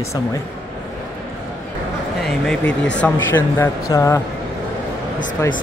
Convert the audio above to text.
Somewhere. Hey, maybe the assumption that this place